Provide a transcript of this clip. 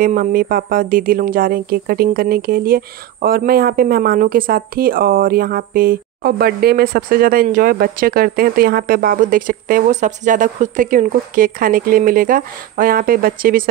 Mummy papa दीदी लोग जा रहे हैं केक कटिंग करने के लिए और मैं यहाँ पे मेहमानों के साथ थी। और यहाँ पे और बर्थडे में सबसे ज़्यादा एंजॉय बच्चे करते हैं, तो यहाँ पे बाबू देख सकते हैं वो सबसे ज़्यादा खुश थे कि उनको केक खाने के लिए मिलेगा। और यहाँ पे बच्चे भी सब।